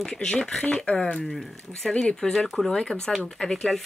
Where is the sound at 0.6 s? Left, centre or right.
Left.